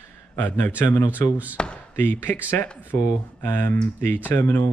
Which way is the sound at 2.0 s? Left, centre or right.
Left.